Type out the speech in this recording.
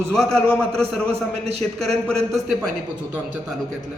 उजवा कालवा मात्र सर्वसामान्य शेतकऱ्यांपर्यंतच ते पाणी पोचवतो आमच्या तालुक्यातल्या.